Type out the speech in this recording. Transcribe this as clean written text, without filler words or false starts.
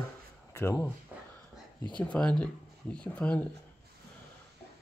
Come on. You can find it. You can find it.